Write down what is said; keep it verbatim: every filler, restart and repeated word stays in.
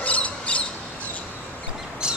(no speech)